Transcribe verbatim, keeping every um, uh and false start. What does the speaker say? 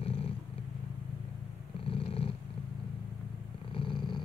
(no speech)